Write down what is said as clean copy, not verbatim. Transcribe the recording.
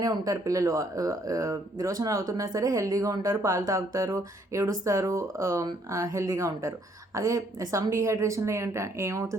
ఉంటారు పిల్లలు. విరోచనాలు అవుతున్నా సరే హెల్తీగా ఉంటారు, పాలు తాగుతారు, ఏడుస్తారు, హెల్తీగా ఉంటారు. అదే సమ్ డీహైడ్రేషన్లో ఏమవుతుంది?